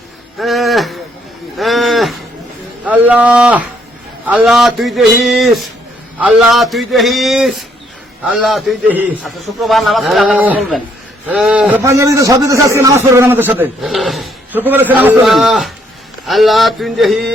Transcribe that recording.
আল্লাহ, আল্লাহ তুই দেখিস, আল্লাহ তুই দেখিস, আল্লাহ তুই দেখিস। আচ্ছা, শুক্রবার নামাজ পড়ে আল্লাহর কাছে বলবেন। পাঞ্জাবিতে সবই তো আজকে নামাজ পড়বেন আমাদের সাথে, শুক্রবার আজকে নামাজ পড়বেন। আল্লাহ, আল্লাহ তুই দেখিস।